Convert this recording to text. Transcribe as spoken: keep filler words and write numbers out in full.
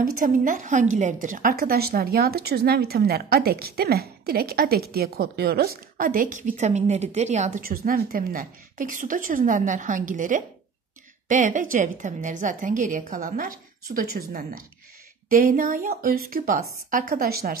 Vitaminler hangileridir? Arkadaşlar yağda çözünen vitaminler A D E K değil mi? Direkt A D E K diye kodluyoruz. A D E K vitaminleridir yağda çözünen vitaminler. Peki suda çözünenler hangileri? B ve C vitaminleri, zaten geriye kalanlar suda çözünenler. D N A'ya özgü baz. Arkadaşlar